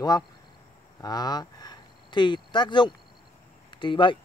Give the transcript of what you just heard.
Đúng không? Đó. Thì tác dụng trị bệnh.